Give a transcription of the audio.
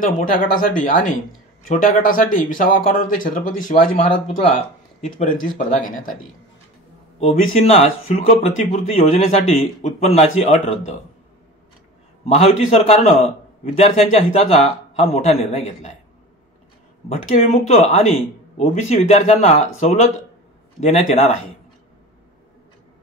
मोठ्या गटासाठी आणि छोट्या गटासाठी विसावा कॉर्नर ते छत्रपती शिवाजी महाराज पुतळा इथपर्यंत ही स्पर्धा घेण्यात आली. ओबीसींना शुल्क प्रतिपूर्ती योजनेसाठी उत्पन्नाची अट रद्द. महायुती सरकारनं विद्यार्थ्यांच्या हिताचा हा मोठा निर्णय घेतला आहे. भटके विमुक्त आणि ओबीसी विद्यार्थ्यांना सवलत देण्यात येणार आहे.